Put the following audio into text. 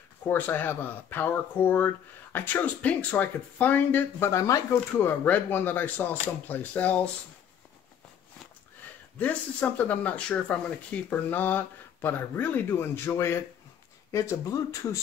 Of course, I have a power cord. I chose pink so I could find it, but I might go to a red one that I saw someplace else. This is something I'm not sure if I'm going to keep or not, but I really do enjoy it. It's a Bluetooth